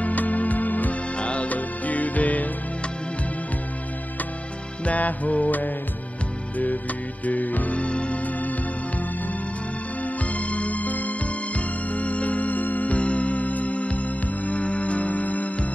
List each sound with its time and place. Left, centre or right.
0.0 s music: left
4.8 s music: left
7.2 s music: left
10.0 s music: left